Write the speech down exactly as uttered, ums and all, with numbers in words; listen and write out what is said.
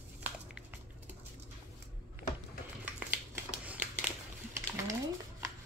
Okay.